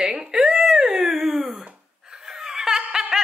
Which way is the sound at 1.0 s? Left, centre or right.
Centre.